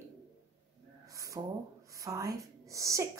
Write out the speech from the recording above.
4, 5, 6.